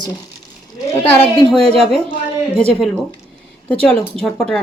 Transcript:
এটা আর একদিন হয়ে যাবে, ভেজে ফেলবো। তো চলো ঝটপট।